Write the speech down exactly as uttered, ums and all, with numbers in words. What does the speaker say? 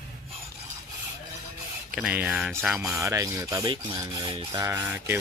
Cái này à, sao mà ở đây người ta biết mà người ta kêu.